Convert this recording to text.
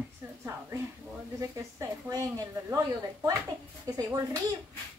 ¿Sabes? Vos dice que se fue en el hoyo del puente, que se llevó el río.